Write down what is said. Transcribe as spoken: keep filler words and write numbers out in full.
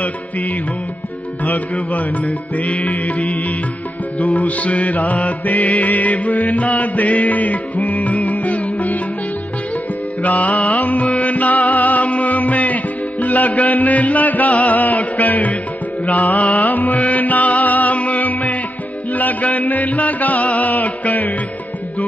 भक्ति हो भगवन तेरी, दूसरा देव न देखूं। राम नाम में लगन लगा कर, राम नाम में लगन लगा कर।